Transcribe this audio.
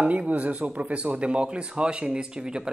Amigos, eu sou o professor Demóclis Rocha e neste vídeo